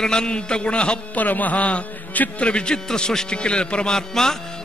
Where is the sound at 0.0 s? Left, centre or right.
Centre.